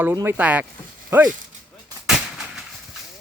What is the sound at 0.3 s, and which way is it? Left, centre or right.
Speech, centre.